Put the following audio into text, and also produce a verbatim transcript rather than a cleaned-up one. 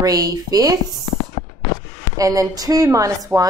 three fifths. And then two minus one.